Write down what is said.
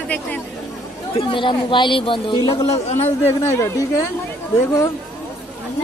मेरा मोबाइल ही बंद हो गया। तिलक लगाना देखना इधर, ठीक है? देखो।